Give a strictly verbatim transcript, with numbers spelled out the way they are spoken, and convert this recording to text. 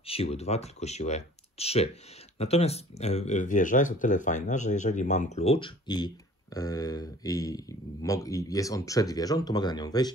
siły dwa, tylko siłę trzy. Natomiast wieża jest o tyle fajna, że jeżeli mam klucz i, i, i jest on przed wieżą, to mogę na nią wejść.